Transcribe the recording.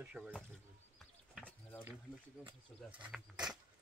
حالا همه چی.